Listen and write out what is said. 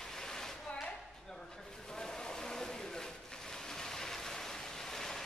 What? Never pictured myself doing it either.